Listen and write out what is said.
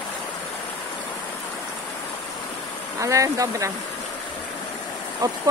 Ale dobra.